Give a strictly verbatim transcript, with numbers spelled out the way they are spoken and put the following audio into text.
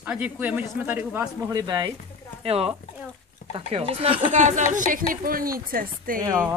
A děkujeme, že jsme tady u vás mohli být. Jo? Jo. Tak jo. Že jsi nám ukázal všechny polní cesty. Jo.